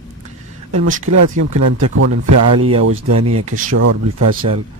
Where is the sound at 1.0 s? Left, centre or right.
Right.